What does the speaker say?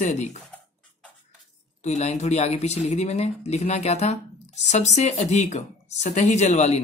अधिक, तो ये लाइन थोड़ी आगे पीछे लिख दी मैंने। लिखना क्या था, सबसे अधिक सतही जल वाली।